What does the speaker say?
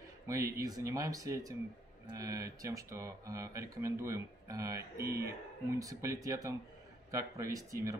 Мы и занимаемся этим, тем, что рекомендуем и муниципалитетам, как провести мероприятия.